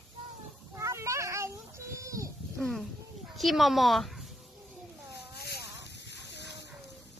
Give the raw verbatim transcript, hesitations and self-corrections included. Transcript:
แม่อันนี้ อืมขี้มอมอ